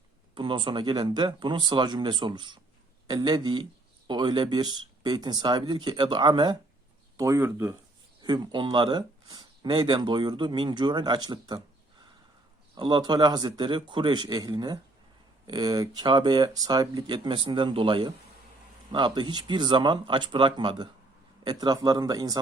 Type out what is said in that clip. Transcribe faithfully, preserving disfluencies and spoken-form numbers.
Bundan sonra gelen de bunun sıla cümlesi olur. Ellezî, o öyle bir beytin sahibidir ki ed'ame, doyurdu. Hüm, onları neyden doyurdu? Min cu'in, açlıktan. Allah Teala Hazretleri Kureyş ehlini e, Kabe'ye sahiplik etmesinden dolayı ne yaptı? Hiçbir zaman aç bırakmadı. Etraflarında insan